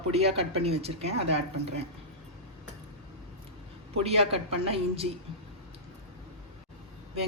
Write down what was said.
பொடியாக கட் பண்ணி வச்சுருக்கேன், அதை ஆட் பண்ணுறேன். பொடியாக கட் பண்ண இஞ்சி.